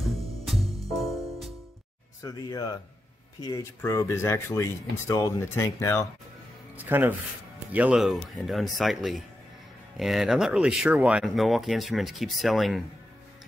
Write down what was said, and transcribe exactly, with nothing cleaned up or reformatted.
So the uh, pH probe is actually installed in the tank now. It's kind of yellow and unsightly, and I'm not really sure why Milwaukee Instruments keeps selling